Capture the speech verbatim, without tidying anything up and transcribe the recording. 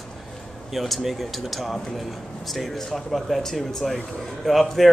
you know, to make it to the top and then stay there. Talk about that too. It's like, you know, up there.